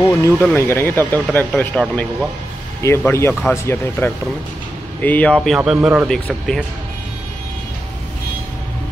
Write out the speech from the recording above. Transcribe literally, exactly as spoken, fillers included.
Neutral नहीं करेंगे तब तक ट्रैक्टर स्टार्ट नहीं होगा। ये बढ़िया खासियत है ट्रैक्टर में। ये आप यहाँ पे मिरर देख सकते हैं।